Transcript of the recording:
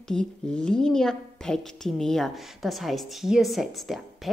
Die Linea pectinea. Das heißt, hier setzt der